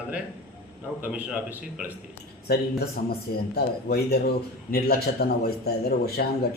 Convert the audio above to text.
ಅಂದರೆ ನಾವು ಕಮಿಷನರ್ ಆಫೀಸಿಗೆ ಕಳಿಸ್ತೀವಿ. ಸರ್, ಈಗ ಸಮಸ್ಯೆ ಅಂತ ವೈದ್ಯರು ನಿರ್ಲಕ್ಷ್ಯತನ ವಹಿಸ್ತಾ ಇದ್ದಾರೆ ವರ್ಷಾನುಗಟ್ಟಲೆ.